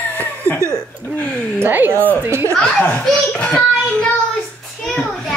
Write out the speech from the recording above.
Nasty. I think my nose too.